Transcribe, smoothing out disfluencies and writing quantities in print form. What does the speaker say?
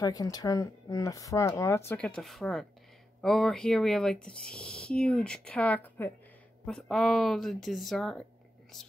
I can turn in the front. Well, let's look at the front. Over here we have like this huge cockpit with all the designs.